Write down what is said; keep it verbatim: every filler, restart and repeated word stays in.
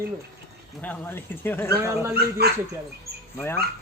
Noyan Noyanlar diye çekelim. Noyan.